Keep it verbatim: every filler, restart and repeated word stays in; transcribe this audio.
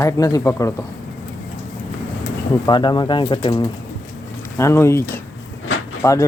Height નથી પકડતો. પાડામાં કાંઈ ઘટે નહીં. આનો ઈ જ પાડો.